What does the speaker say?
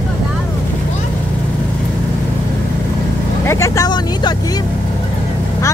Es que está bonito aquí.